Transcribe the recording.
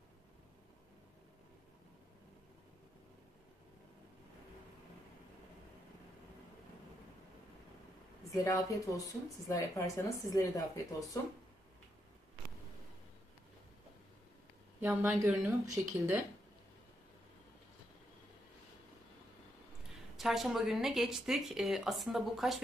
Sizlere afiyet olsun. Sizler yaparsanız sizlere de afiyet olsun. Yandan görünümü bu şekilde. Çarşamba gününe geçtik. Aslında bu kaş